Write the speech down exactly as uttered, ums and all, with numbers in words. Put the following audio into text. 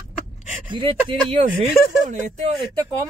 କିରେ ତେରି, ଇଏ ହେଇଛି କଣ? ଏତେ ଏତେ କମ।